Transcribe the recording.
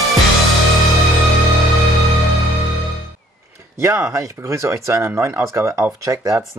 Ja, hi, ich begrüße euch zu einer neuen Ausgabe auf Check That's.